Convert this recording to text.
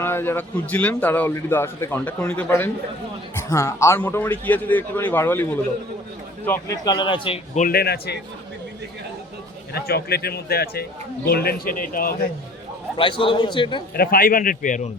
আপনারা যারা খুঁজছিলেন তারা অলরেডি দাদার সাথে কন্ট্যাক্ট করে নিতে পারেন। হ্যাঁ, আর মোটামুটি কি আছে একটুখানি বারবারই বলে দাও। চকলেট কালার আছে, গোল্ডেন আছে, এটা চকলেটের মধ্যে আছে, গোল্ডেন শেড এটা হবে। প্রাইস কত বলছে এটা? এটা 500 পেয়ার।